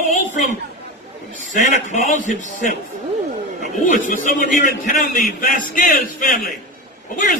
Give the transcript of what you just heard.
From Santa Claus himself. Oh, it's for someone here in town, the Vasquez family. Where's